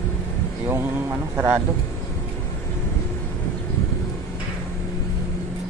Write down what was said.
Yung ano, sarado.